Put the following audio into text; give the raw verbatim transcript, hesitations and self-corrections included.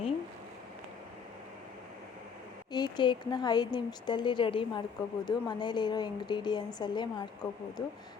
ಈ ಕೇಕ್ನ ಐದು ನಿಮಿಷದಲ್ಲಿ ರೆಡಿ ಮಾಡ್ಕೋಬೋದು. ಮನೇಲಿರೋ ಇಂಗ್ರೀಡಿಯೆಂಟ್ಸಲ್ಲೇ ಮಾಡ್ಕೋಬೋದು.